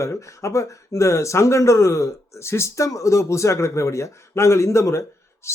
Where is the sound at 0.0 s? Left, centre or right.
Left.